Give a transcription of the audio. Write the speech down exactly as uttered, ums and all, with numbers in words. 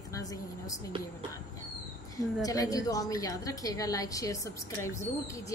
इतना ज़हीन है, उसने ये बना दिया। चलें जी, दुआ में याद रखिएगा, like, share, subscribe ज़रूर कीजिए।